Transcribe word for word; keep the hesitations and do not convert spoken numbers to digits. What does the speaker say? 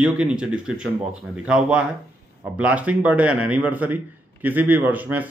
Video के नीचे description box में लिखा हुआ है। अब blasting birthday and anniversary, किसी भी वर्ष में।